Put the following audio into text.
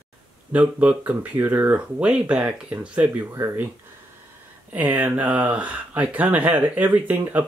notebook computer way back in February, and I kind of had everything up